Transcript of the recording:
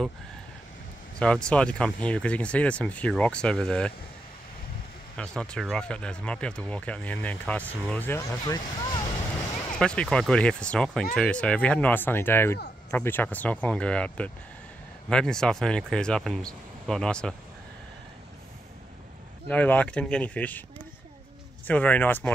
So I've decided to come here because you can see there's some few rocks over there. And it's not too rough out there, so I might be able to walk out in the end there and cast some lures out, hopefully. It's supposed to be quite good here for snorkeling too, so if we had a nice sunny day, we'd probably chuck a snorkel and go out, but I'm hoping this afternoon it clears up and it's a lot nicer. No luck, didn't get any fish. Still a very nice morning.